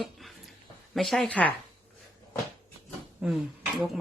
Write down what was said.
ไม่ใช่ค่ะ ยก